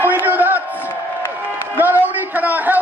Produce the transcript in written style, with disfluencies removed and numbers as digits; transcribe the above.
We do that, not only can our health